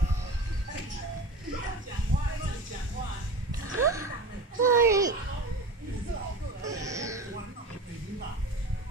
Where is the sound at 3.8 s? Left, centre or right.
Centre.